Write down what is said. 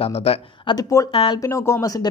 തന്നത്. അതിപ്പോൾ ആൽബിനോ ഗോമസിന്റെ